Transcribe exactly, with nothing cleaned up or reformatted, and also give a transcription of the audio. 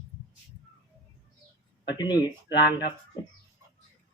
ปัจจุบันล่างครับ